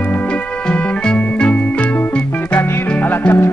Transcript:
C'est-à-dire à la captivité.